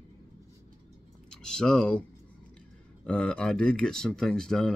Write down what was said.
So, I did get some things done.